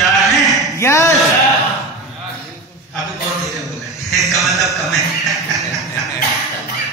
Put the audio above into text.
तैयार हैं? यस। अभी बहुत धीरे बोले, इसका मतलब कम है।